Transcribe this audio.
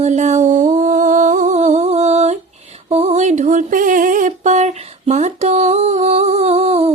ঐ ঐ ঢোল পেঁপাৰ মাত।